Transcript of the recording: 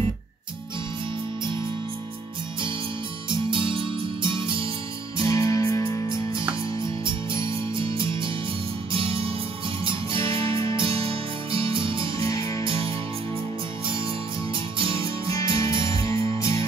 (no speech)